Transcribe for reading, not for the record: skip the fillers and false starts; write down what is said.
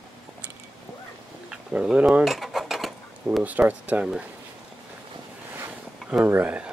Put our lid on. We'll start the timer. Alright,